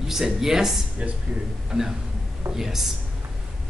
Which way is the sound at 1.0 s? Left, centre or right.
Right.